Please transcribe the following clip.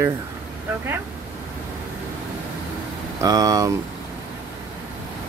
Okay.